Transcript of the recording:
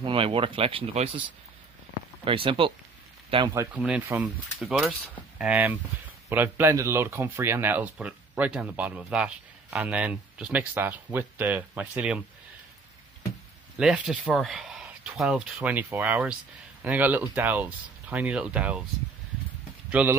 One of my water collection devices. Very simple. Downpipe coming in from the gutters. But I've blended a load of comfrey and nettles, put it right down the bottom of that, and then just mix that with the mycelium. Left it for 12 to 24 hours, and then I got little dowels, tiny little dowels. Drilled a